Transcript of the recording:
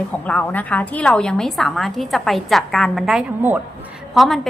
ของเรานะคะ ที่เรายังไม่สามารถที่จะไปจัดการมันได้ทั้งหมด เพราะมันเป็น